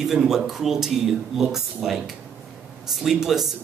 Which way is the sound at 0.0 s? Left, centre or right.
Centre.